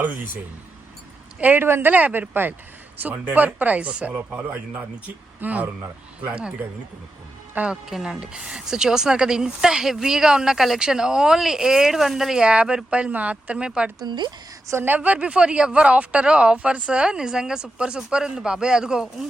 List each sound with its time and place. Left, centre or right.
1.4 s speech: right
1.6 s speech: right
1.9 s speech: right
7.7 s speech: centre
12.4 s speech: centre
14.8 s speech: right; by 19.0 s centre